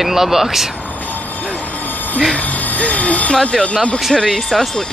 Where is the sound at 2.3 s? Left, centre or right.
Left.